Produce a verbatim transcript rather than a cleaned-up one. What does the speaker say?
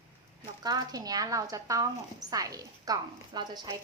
แล้วก็ทีเนี้ยเราจะต้องใส่กล่องเราจะใช้